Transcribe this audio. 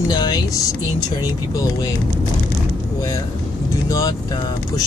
Nice in turning people away. Where do not push.